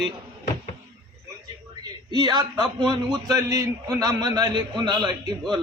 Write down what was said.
ही आता फोन उचलली, पुन्हा म्हणाली कुणाला की बोल.